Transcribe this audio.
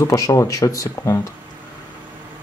Пошел отсчет секунд.